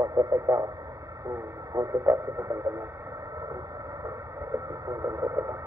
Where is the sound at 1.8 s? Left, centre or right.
Right.